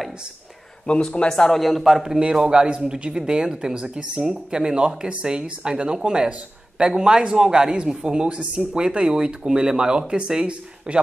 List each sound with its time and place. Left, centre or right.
0.8 s speech: left
1.3 s speech: centre
1.9 s a man's voice: centre
2.1 s speech: right